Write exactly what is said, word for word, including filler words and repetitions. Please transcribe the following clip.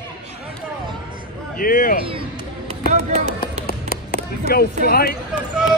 Yeah. Let's go, Flight.